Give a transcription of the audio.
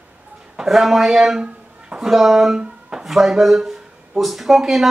Ramayan, Quran, Bible पुस्तकों के नाम।